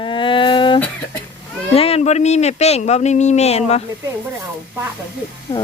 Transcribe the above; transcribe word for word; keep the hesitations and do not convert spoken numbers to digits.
อ ยังอันบ่ได้มีแม่เป้งบ่ได้มีแม่นบ่ ไม่เป้งบ่ได้เอาป้าไปที่